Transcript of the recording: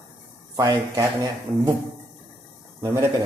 ไฟแก๊สเนี้ยมันบุบ มันไม่ได้เป็น